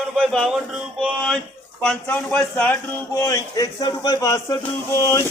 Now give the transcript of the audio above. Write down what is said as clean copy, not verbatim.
रुपये, 52 रुपये, 55 रुपये, 60 रुपये, 61 रुपये, 62 रुपये.